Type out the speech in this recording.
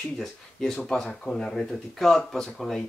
Y eso pasa con la red Etiquette, pasa con la